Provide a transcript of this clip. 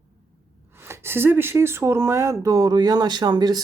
Size bir şey sormaya doğru yanaşan birisi.